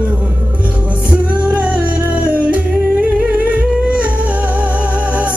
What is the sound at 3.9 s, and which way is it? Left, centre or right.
Music, right.